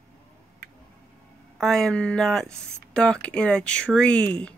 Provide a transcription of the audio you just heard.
I am not stuck in a tree.